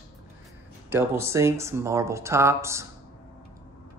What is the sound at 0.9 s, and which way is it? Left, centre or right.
Speech, centre.